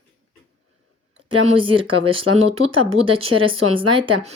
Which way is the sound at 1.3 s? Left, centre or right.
Centre.